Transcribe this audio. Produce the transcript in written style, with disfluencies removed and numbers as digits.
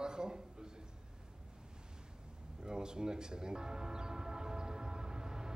Abajo. Llevamos una excelente.